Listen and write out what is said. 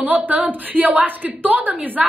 Tanto, e eu acho que toda amizade